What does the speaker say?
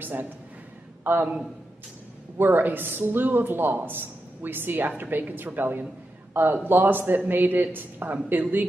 Were a slew of laws we see after Bacon's Rebellion, laws that made it illegal.